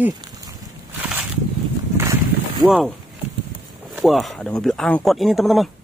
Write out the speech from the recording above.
Wow. Wah, ada mobil angkot ini teman-teman.